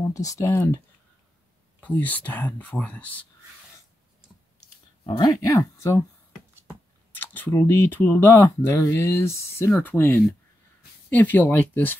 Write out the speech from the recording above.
Want to stand. Please stand for this. Alright, yeah, so Tweedledee Tweedledah, there is Sinnertwin. If you like this